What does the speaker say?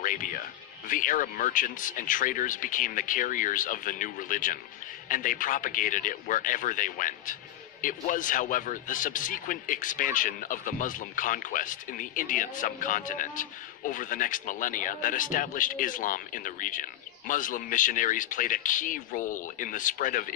Arabia. The Arab merchants and traders became the carriers of the new religion, and they propagated it wherever they went. It was, however, the subsequent expansion of the Muslim conquest in the Indian subcontinent over the next millennia that established Islam in the region. Muslim missionaries played a key role in the spread of